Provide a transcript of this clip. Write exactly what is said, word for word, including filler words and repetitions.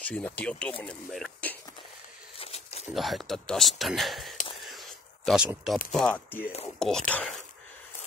Siinäkin on tuommoinen merkki. Lähdetään taas tänne. Taas on tää päätie on kohta.